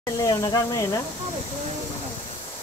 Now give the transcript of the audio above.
เร็วนะข้างในนะ